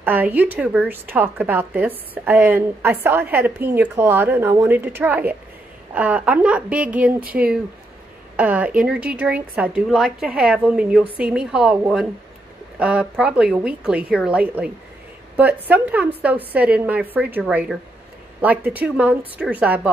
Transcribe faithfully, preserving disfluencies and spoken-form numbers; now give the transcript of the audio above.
uh, YouTubers talk about this, and I saw it had a pina colada, and I wanted to try it. Uh, I'm not big into uh, energy drinks. I do like to have them, and you'll see me haul one uh, probably a weekly here lately. But sometimes those sit in my refrigerator, like the two Monsters I bought.